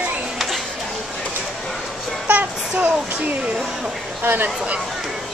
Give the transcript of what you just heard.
That's so cute. And then it's like.